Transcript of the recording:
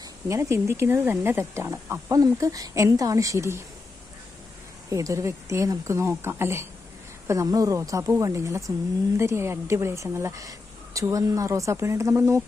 ഇങ്ങനെ ചിന്തിക്കുന്നത് തന്നെ തെറ്റാണ്. അപ്പം നമുക്ക് എന്താണ് ശരി? ഏതൊരു വ്യക്തിയെ നമുക്ക് നോക്കാം അല്ലേ? ഇപ്പം നമ്മൾ റോസാപ്പൂ കണ്ടു, നല്ല സുന്ദരിയായി അടിപൊളിയായിട്ട് നല്ല ചുവന്ന റോസാപ്പൂവിനായിട്ട് നമ്മൾ നോക്കി.